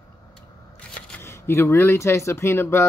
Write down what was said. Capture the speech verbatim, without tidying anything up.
You can really taste the peanut butter.